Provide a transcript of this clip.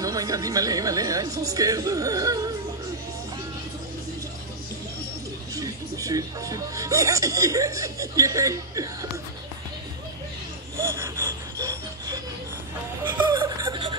Oh my God, אימא'לה, אימא'לה, I'm so scared. Shit, shit, shit. Yes, yes, yes.